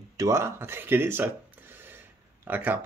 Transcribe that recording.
Dua, I think it is. I can't.